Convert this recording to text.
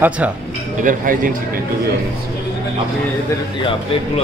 আচ্ছা, এদের হাইজিন ঠিক নেই, two be honest. আপনি এদের প্লেটগুলো।